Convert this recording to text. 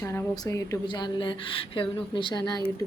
Nishana box YouTube channel, heaven of Nishana YouTube.